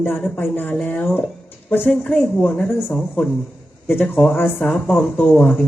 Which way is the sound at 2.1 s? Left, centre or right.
Centre.